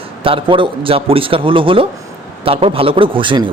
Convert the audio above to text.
তারপর যা পরিষ্কার হলো হলো, তারপর ভালো করে ঘষে নেব।